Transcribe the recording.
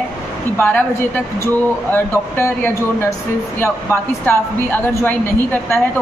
कि 12 बजे तक जो डॉक्टर या जो नर्सेज या बाकी स्टाफ भी अगर ज्वाइन नहीं करता है तो।